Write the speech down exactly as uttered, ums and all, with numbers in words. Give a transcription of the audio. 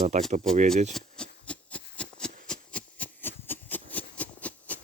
Tak to powiedzieć.